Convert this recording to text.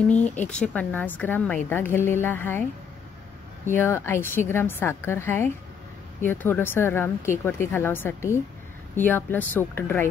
मी 150 ग्राम मैदा घेतलेला आहे, 80 ग्राम साखर आहे, थोडंसं रम केकवरती घालावसाठी, आपलं सोक्ड ड्राय.